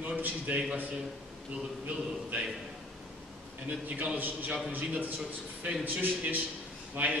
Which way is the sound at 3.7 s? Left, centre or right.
Right.